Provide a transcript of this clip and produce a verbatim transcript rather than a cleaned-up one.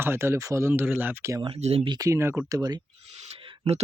হয় তাহলে ফলন ধরে লাভ কি আমার, যদি আমি বিক্রি না করতে পারি? নতুন।